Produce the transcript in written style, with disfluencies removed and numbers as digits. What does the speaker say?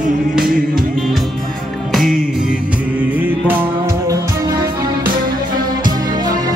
গীতি।